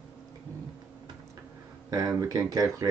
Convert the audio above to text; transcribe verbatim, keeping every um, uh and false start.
Okay. Then we can calculate.